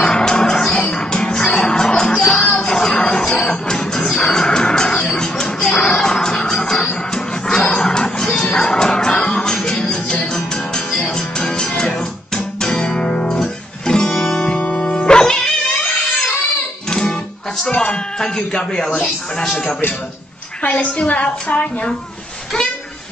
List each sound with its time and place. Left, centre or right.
0.0 s music: centre
13.3 s guitar: centre
14.6 s music: left
16.9 s music: centre
17.6 s a sound: left
19.0 s speech: centre
20.7 s a woman's voice: left